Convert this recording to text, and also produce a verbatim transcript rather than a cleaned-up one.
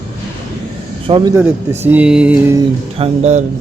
সবই তো দেখতেছি ঠান্ডার।